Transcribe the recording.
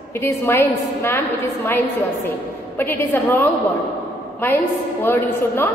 It is mince, ma'am, it is mince you are saying. But it is a wrong word. Mince word you should not.